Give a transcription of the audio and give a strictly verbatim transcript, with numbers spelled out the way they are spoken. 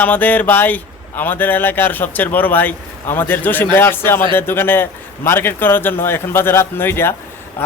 আমাদের ভাই, আমাদের এলাকার সবচেয়ে বড় ভাই আমাদের জসিম ভাই আসছে আমাদের দোকানে মার্কেট করার জন্য। এখন বাজে রাত নয়টা।